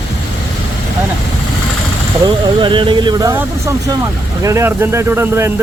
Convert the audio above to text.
അങ്ങനെ. അപ്പോൾ അത് വരികയാണെങ്കിൽ ഇവിടെ യാതൊരു സംശയം വേണ്ട. അങ്ങനെയാണെങ്കിൽ അർജന്റായിട്ട് ഇവിടെ എന്ത്?